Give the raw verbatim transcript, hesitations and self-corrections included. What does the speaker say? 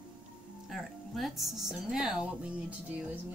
All right, let's, so now what we need to do is we